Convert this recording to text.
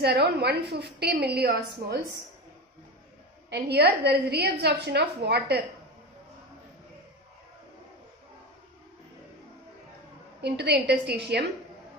Around 150 milliosmoles, and here there is reabsorption of water into the interstitium.